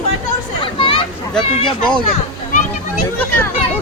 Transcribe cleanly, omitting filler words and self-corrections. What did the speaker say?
যা তুই গিয়া বল।